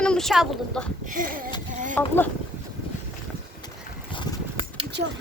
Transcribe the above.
Bıçağı bulundu. Allah. Bıçak.